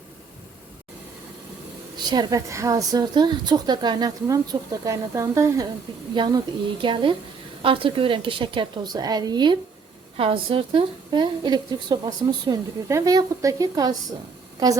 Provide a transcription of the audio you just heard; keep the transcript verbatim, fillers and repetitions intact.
Şərbət hazırdır. Çox da qaynatmıram. Çox da qaynadanda yanıq iyi gəlir. Artıq görürəm ki, şəkər tozu əriyib, hazırdır və elektrik sobasını söndürürəm və yaxud da ki, qaz qaz.